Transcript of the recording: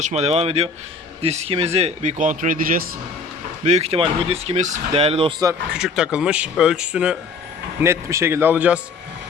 Çalışma devam ediyor. Diskimizi bir kontrol edeceğiz. Büyük ihtimal bu diskimiz değerli dostlar küçük takılmış. Ölçüsünü net bir şekilde alacağız.